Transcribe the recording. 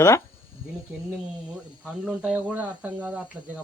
కదా. దీనికి ఎన్ని పండ్లు ఉంటాయో కూడా అర్థం కాదు అట్లా.